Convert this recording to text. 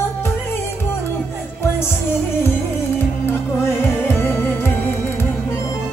对阮关心过。